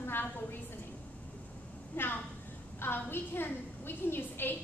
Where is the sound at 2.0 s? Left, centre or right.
Left.